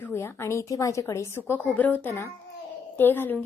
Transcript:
घेऊया. आणि इथे माझ्याकडे सुकं खोबरं होतं ना, ते घालून.